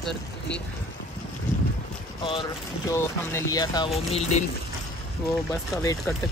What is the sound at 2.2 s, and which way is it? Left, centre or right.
Speech, centre.